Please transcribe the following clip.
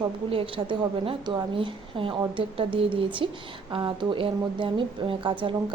সবগুলি একসাথে হবে না, তো আমি অর্ধেকটা দিয়ে দিয়েছি। তো এর মধ্যে আমি কাঁচা লঙ্কা।